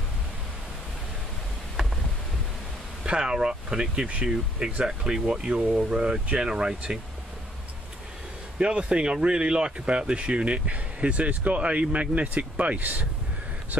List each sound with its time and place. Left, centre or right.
3.1 s speech: centre
8.5 s speech: right